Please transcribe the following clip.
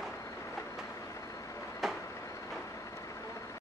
(no speech)